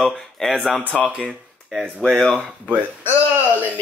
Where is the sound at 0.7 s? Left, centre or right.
Left.